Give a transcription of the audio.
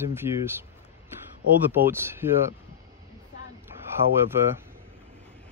Views. All the boats here, however.